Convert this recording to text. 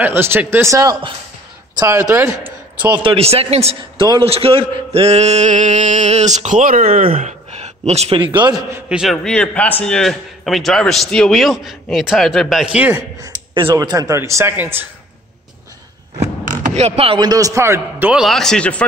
All right, let's check this out. Tire thread, 12 30 seconds. Door looks good. This quarter looks pretty good. Here's your rear passenger, I mean driver's steel wheel. And your tire thread back here is over 10 30 seconds. You got power windows, power door locks. Here's your front.